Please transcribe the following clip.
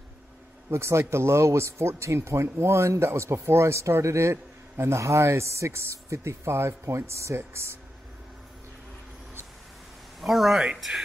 Looks like the low was 14.1. That was before I started it. And the high is 655.6. All right.